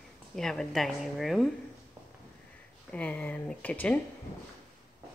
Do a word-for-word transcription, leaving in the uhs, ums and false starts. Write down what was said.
You have a dining room and a kitchen.